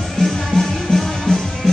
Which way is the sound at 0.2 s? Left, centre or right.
Centre.